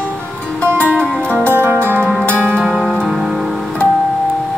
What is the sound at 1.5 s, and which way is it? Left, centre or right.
Music, right.